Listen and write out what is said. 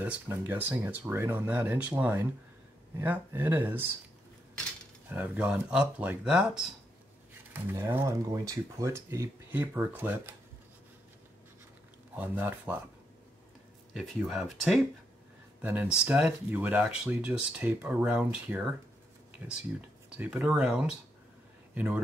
This, but I'm guessing it's right on that inch line. Yeah, it is. And I've gone up like that. And now I'm going to put a paper clip on that flap. If you have tape, then instead you would actually just tape around here. Okay, so you'd tape it around in order.